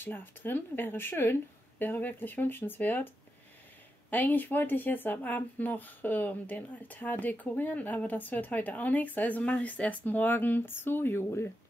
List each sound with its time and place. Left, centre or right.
0.0 s speech: left
4.1 s speech: left